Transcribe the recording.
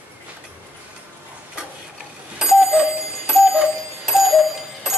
(no speech)